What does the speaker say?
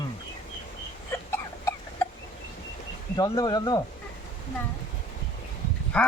জল দেবো, জল দেবো। না।